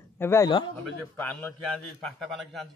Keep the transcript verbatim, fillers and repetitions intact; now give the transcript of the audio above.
ଏବେ ଆଇଲ? ଆମେ ଯେ ପାନ କିଏ ଆଣିଛି, ପାଞ୍ଚଟା ପାନ କିଏ ଆଣିଛି।